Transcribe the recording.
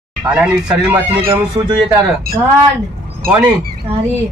આનાની શરીરમાંથી નીકળવાનું શું જોઈએ તારે? ગંધ. કોની? તારી.